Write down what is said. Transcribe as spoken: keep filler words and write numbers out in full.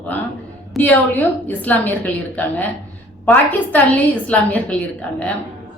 இந்தியாவிலையும் இஸ்லாமியர்கள் இருக்காங்க, பாகிஸ்தான்லேயும் இஸ்லாமியர்கள் இருக்காங்க.